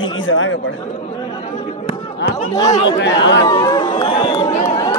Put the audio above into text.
आगे बढ़।